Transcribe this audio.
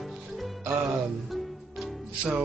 So.